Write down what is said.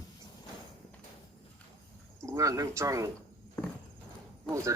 ทีมงานทั้งช่อง วงแส